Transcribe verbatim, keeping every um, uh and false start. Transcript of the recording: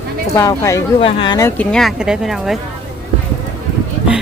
ผู้บ่าวไข่คือว่าหาแนวกินยากจะได้พี่น้องเอ้ย